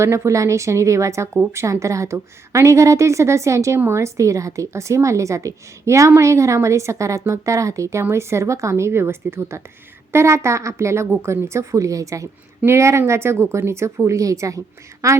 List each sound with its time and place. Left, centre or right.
0.0 s a woman's voice: right